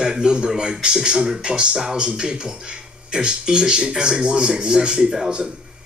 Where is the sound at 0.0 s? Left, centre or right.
Centre.